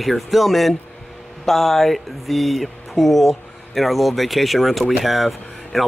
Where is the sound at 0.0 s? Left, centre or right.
Centre.